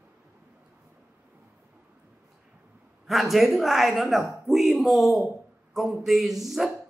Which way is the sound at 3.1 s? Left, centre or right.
Centre.